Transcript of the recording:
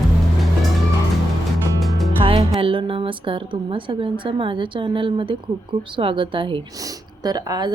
हाय, hello, नमस्कार. तुम्हा सगळ्यांचं माझ्या चॅनलमध्ये खूप खूप स्वागत आहे. तर आज